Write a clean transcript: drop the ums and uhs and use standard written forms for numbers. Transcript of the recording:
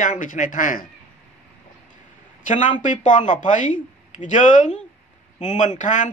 យ៉ាងដូចនេះថា ឆ្នាំ2020 យើងមិនខាន។